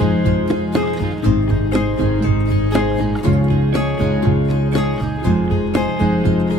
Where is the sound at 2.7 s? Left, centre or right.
Centre.